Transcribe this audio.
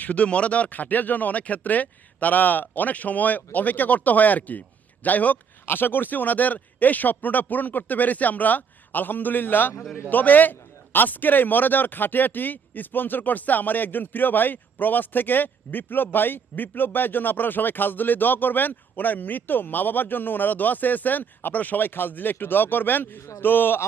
শুধু মরে দেওয়ার খাটিয়ার জন্য অনেক ক্ষেত্রে তারা অনেক সময় অপেক্ষা করতে হয় আর কি। যাই হোক, আশা করছি ওনাদের এই স্বপ্নটা পূরণ করতে পেরেছি আমরা, আলহামদুলিল্লাহ। তবে আজকের এই মরে দেওয়ার খাটিয়াটি স্পন্সর করছে আমার একজন প্রিয় ভাই প্রবাস থেকে, বিপ্লব ভাই। বিপ্লব ভাইয়ের জন্য আপনারা সবাই খাস দিলে দোয়া করবেন। ওনার মৃত মা বাবার জন্য ওনারা দোয়া চেয়েছেন, আপনারা সবাই খাস দিলে একটু দোয়া করবেন। তো।